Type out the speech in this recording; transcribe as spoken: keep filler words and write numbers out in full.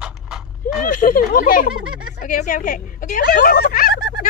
Okay. Okay, okay, okay. Okay, okay, okay. Ah!